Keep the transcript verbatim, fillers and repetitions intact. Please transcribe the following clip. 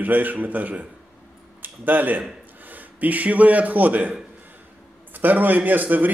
Ближайшем этаже. Далее. Пищевые отходы. Второе место в